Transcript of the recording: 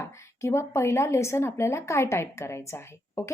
किंवा पहिला लेसन आपल्याला काय टाईप करायचा आहे. ओके.